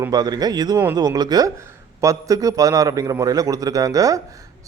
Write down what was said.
பார்க்குறீங்க. இதுவும் வந்து உங்களுக்கு 10க்கு 16 அப்படிங்கிற முறையில் கொடுத்துருக்காங்க.